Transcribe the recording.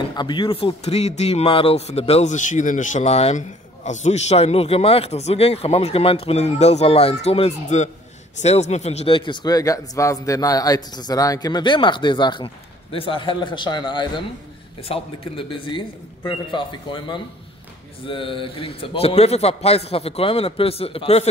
א beautiful 3D model פון די בעלזע שול אין ירושלים, אזוי שיין נאכגעמאכט, איך זאג ענק, כ'האב ממש געמיינט איך בין אין בעלז אליינס. דא האבן מיר אונז אונזער salesman פון Judaica Square, גייט אונז ווייזן די נייע items וואס איז אריינגעקומען. ווער מאכט די זאכן? דאס איז א הערליכע שיינע item, דאס האלטן די קינדער busy, perfect פאר אפיקומן, ס'איז גרינג צו בויען. ס'איז perfect פאר פסח פאר אפיקומן און perfect.